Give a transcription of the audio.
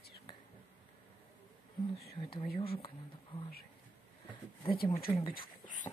Ну все, этого ежика надо положить. Дать ему что-нибудь вкусное.